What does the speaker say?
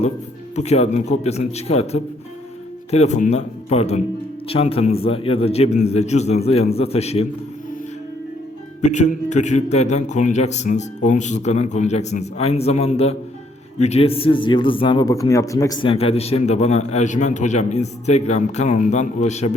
Alıp bu kağıdın kopyasını çıkartıp telefonuna, pardon, çantanıza ya da cebinize, cüzdanınıza, yanınıza taşıyın. Bütün kötülüklerden korunacaksınız, olumsuzluklardan korunacaksınız. Aynı zamanda ücretsiz yıldızname bakımı yaptırmak isteyen kardeşlerim de bana Ercüment Hocam Instagram kanalından ulaşabilir.